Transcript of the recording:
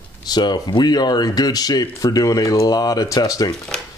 So we are in good shape for doing a lot of testing.